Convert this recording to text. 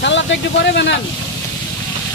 সালাদটা একটু পরে বানান।